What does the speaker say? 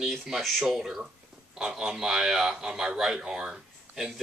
Underneath my shoulder on my right arm, and